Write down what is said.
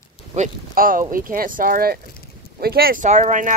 We can't start it. We can't start it right now.